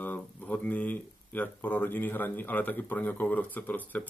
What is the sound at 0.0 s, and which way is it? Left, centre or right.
Speech, left.